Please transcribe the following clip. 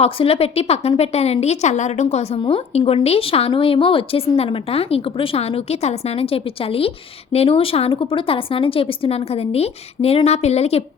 బాక్సుల్లో పెట్టి పక్కన పెట్టానండి చల్లారడం కోసము. ఇంకోండి షాను ఏమో వచ్చేసింది అనమాట. ఇంక ఇప్పుడు షానుకి తలస్నానం చేయించాలి. నేను షానుకు ఇప్పుడు తలస్నానం చేపిస్తున్నాను కదండి. నేను నా పిల్లలకి.